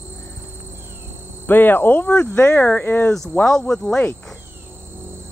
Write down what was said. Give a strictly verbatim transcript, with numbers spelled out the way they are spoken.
But yeah, over there is Wildwood Lake.